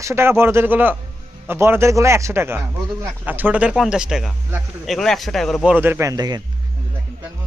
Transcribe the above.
100 টাকা বড়দেরগুলো, বড়দেরগুলো 100 টাকা। হ্যাঁ, বড়দেরগুলো 100 আর ছোটদের 50 টাকা। 100 টাকা। এগুলো 100 টাকা করে বড়দের প্যান্ট দেখেন। এই যে দেখেন প্যান্টগুলো।